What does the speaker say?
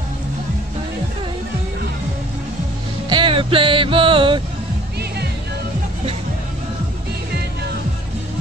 Airplane mode.